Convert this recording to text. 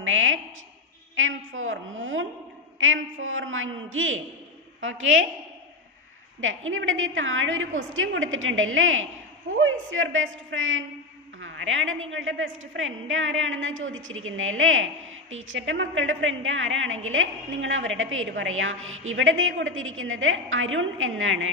Mat, M for moon, M for monkey. Okay. ഇനി ഇവിടെ ദേ താഴെ ഒരു question കൊടുത്തിട്ടുണ്ടല്ലേ? Who is your best friend? ആരാണ് നിങ്ങളുടെ ബെസ്റ്റ് ഫ്രണ്ട് ആരാണെന്നാ ചോദിച്ചിരിക്കുന്നത് അല്ലേ? ടീച്ചറുടെ മക്കളുടെ ഫ്രണ്ട് ആരാണെങ്കിൽ നിങ്ങൾ അവരുടെ പേര് പറയാം. ഇവിടെ ദേ കൊടുത്തിരിക്കുന്നത് അരുൺ എന്നാണ്.